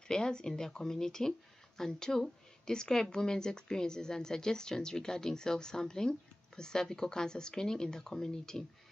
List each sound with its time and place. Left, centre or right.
0.1 s a woman's voice: centre